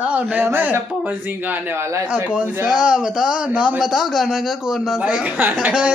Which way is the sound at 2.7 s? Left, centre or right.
Centre.